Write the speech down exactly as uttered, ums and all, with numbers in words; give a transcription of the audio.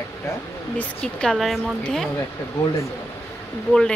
একটা বিস্কিট কালারের মধ্যে, এটা হবে একটা golden colour. Golden.